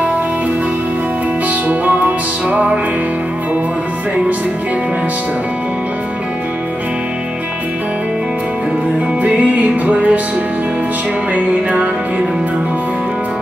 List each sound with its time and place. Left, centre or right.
1.7 s music: right
9.2 s music: right
11.3 s music: right